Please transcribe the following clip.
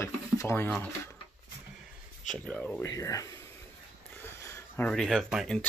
Like falling off. Check it out over here. I already have my